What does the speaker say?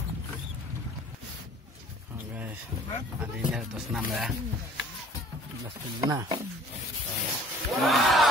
Oh, guys, adi ne dosnam ra. Dosnam na.